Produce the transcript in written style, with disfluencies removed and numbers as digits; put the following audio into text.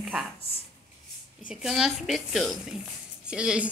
Casa. Esse aqui é o nosso Beethoven.